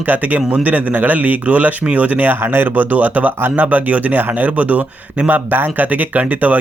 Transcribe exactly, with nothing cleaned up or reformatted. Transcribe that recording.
ಖಾತೆಗೆ ಮುಂದಿನ ದಿನಗಳಲ್ಲಿ ಗೃಹಲಕ್ಷ್ಮಿ ಯೋಜನೆಯ ಹಣ ಇರ್ಬೋದು ಅಥವಾ ಅನ್ನಭಾಗ್ಯ ಯೋಜನೆಯ ಹಣ ಇರ್ಬೋದು, ನಿಮ್ಮ ಬ್ಯಾಂಕ್ ಖಾತೆಗೆ ಖಂಡಿತವಾಗಿ.